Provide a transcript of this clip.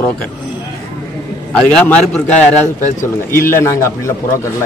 Broker. அதுக்காக மறுப்பு இருக்கா? யாராவது பேச சொல்லுங்க. இல்லை, நாங்கள் அப்படி இல்லை, புரோக்கர்லாம்.